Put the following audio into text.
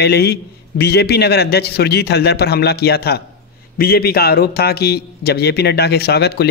पहले ही बीजेपी नगर अध्यक्ष सुरजीत हल्दर पर हमला किया था। बीजेपी का आरोप था कि जब जेपी नड्डा के स्वागत को।